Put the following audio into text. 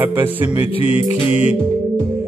Hepe simicî kî.